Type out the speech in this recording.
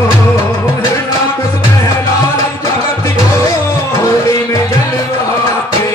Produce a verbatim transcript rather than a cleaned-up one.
हिरण्यकुश प्रहलाद भगत को होली में जलवाते।